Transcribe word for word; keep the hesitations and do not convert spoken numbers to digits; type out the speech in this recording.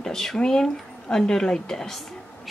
The shrimp under like this.